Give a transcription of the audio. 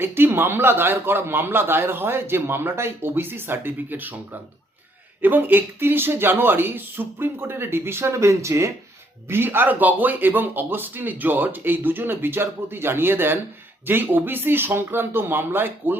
একটি মামলা দায়ের হয়, যে মামলাটাই ওবিসি সার্টিফিকেট সংক্রান্ত। এবং 31শে জানুয়ারি সুপ্রিম কোর্টের ডিভিশন বেঞ্চে বি.আর. গগৈ এবং অগস্টিন জর্জ এই দুজনে বিচারপতি জানিয়ে দেন যে এই ওবিসি সংক্রান্ত মামলায়।